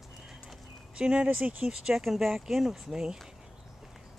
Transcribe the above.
So you notice he keeps checking back in with me.